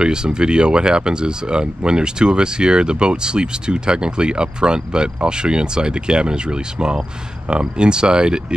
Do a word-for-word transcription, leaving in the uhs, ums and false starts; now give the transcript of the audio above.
Show you some video. What happens is uh, when there's two of us here, the boat sleeps two technically up front, but I'll show you inside. The cabin is really small. Um, inside.